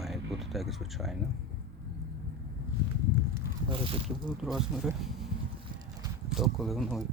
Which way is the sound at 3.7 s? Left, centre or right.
Right.